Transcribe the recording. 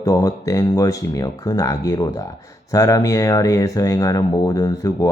헛된 것이며 큰 악이로다. 사람이 해 아래에서 행하는 모든 수고.